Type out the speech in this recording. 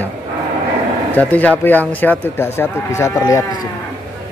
Jadi sapi yang sehat tidak sehat bisa terlihat di sini.